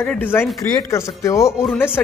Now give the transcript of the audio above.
के design create कर सकते हो और उन्हें।